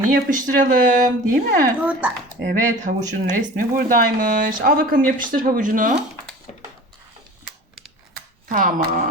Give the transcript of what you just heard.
Yapıştıralım, değil mi? Burada. Evet, havucun resmi buradaymış. Al bakalım, yapıştır havucunu. Tamam.